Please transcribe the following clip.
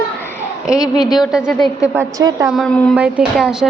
এই ভিডিওটা যে দেখতে পাচ্ছ এটা আমার মুম্বাই থেকে আসা।